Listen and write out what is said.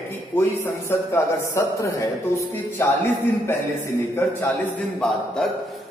कि कोई संसद का अगर सत्र है तो उसके 40 दिन पहले से लेकर 40 दिन बाद तक।